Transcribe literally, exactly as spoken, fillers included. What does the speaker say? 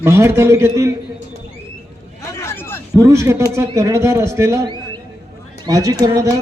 महाड तालुक्यातील पुरुष गटाचा कर्णधार असलेला माजी कर्णधार.